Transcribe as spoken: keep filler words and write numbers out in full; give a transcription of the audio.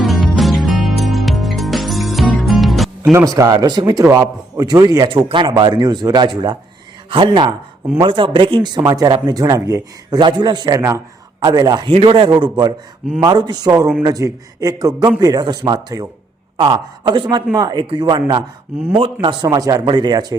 નમસ્કાર દર્શક મિત્રો, આપ જોઈ રહ્યા છો કાનાબાર ન્યૂઝ રાજુલા. હાલના મળતા બ્રેકિંગ સમાચાર આપને જણાવીએ, રાજુલા શહેરના આવેલા હિંડોળા રોડ ઉપર મારુતિ શોરૂમ નજીક એક ગંભીર અકસ્માત થયો. આ અકસ્માતમાં એક યુવાનના મોતના સમાચાર મળી રહ્યા છે.